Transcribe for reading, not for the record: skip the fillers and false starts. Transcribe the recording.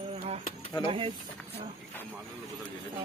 Hello.